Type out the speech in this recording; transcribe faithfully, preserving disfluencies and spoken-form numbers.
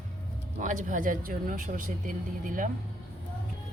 মাছ ভাজার জন্য সর্ষের তেল দিয়ে দিলাম।